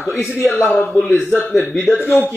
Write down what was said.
तो इसलिए अल्लाह रब्बुल इज़्ज़त ने बिदअतियों की।